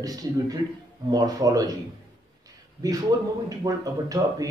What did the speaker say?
Distributed morphology. Before moving toward our topic,